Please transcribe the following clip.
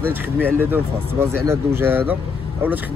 تخدمي على deux faces، تبازي على هاد الوجه هذا اولا.